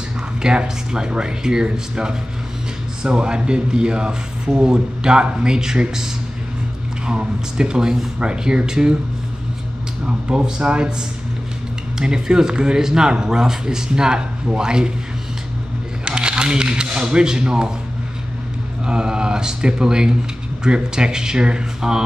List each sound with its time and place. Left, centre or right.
0.4 s speech: right
7.1 s speech: right
10.0 s speech: right
12.0 s speech: centre
16.1 s speech: right
18.9 s speech: right